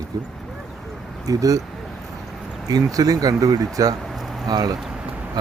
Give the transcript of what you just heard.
ഇത് ഇൻസുലിൻ കണ്ടുപിടിച്ച ആൾ.